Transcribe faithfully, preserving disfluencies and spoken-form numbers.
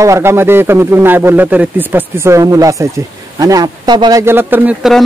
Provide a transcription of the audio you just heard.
वर्गामध्ये कमीत कमी नाही बोललं तरी तीस पस्तीस मुलं असायची. आणि आत्ता बघायला गेलं तर मित्रांनो.